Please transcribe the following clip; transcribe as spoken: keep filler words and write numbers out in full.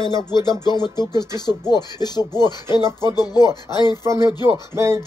Out what I'm going through, cause this a war, it's a war, and I'm from the Lord. I ain't from here, your man.